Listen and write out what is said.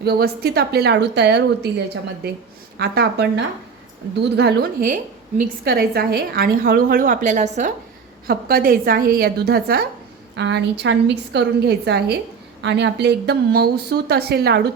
व्यवस्थित आपले लाडू तयार होतील याच्यामध्ये. आता आपण ना दूध घालून हे मिक्स करायचं आहे आणि हळूहळू आपल्याला असं हपका द्यायचा आहे या दुधाचा आणि छान मिक्स करून घ्यायचं आहे आणि आपले एकदम मऊसूत असे लाडू.